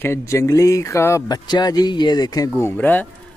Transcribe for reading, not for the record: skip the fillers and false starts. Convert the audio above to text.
जंगली का बच्चा जी, ये देखें घूम रहा है।